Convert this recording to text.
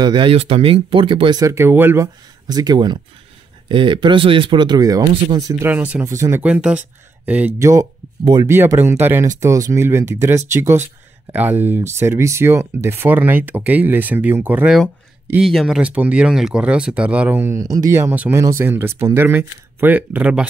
De iOS también, porque puede ser que vuelva. Así que bueno, pero eso ya es por otro video. Vamos a concentrarnos en la fusión de cuentas. Yo volví a preguntar en este 2023, chicos, al servicio de Fortnite, ok. Les envié un correo y ya me respondieron el correo. Se tardaron un día más o menos en responderme. Fue